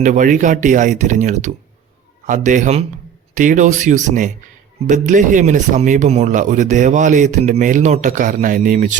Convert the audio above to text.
വഴികാട്ടിയായി തിരഞ്ഞെടുത്തു. അദ്ദേഹം തീഡോസിയൂസിനെ ബെത്ലഹേമിന് സമീപമുള്ള ഒരു ദേവാലയത്തിന്റെ മേൽനോട്ടക്കാരനായി നിയമിച്ചു.